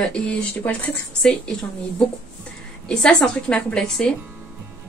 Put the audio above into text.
Et j'ai des poils très très foncés et j'en ai beaucoup. Et ça, c'est un truc qui m'a complexée.